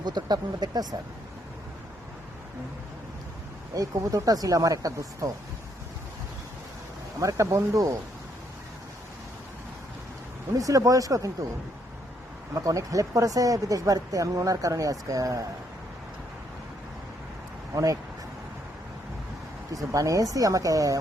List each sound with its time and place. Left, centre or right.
0.0 s speech: right
3.8 s speech: right
7.2 s speech: right
10.5 s speech: right
12.5 s speech: right
19.7 s speech: right